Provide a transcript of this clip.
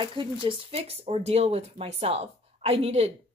I couldn't just fix or deal with myself. I needed